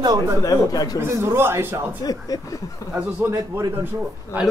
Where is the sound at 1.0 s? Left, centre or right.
Right.